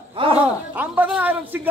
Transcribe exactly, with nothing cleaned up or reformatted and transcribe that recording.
ஐம்பதாயிரம் சிங்க.